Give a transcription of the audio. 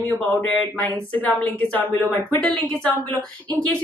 You about it. My Instagram link is down below, my Twitter link is down below in case.